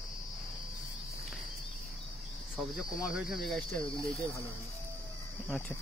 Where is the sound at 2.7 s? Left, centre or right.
Centre.